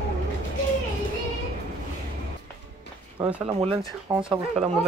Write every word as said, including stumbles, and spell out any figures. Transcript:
¿Dónde está la ambulancia? Vamos a buscar la ambulancia.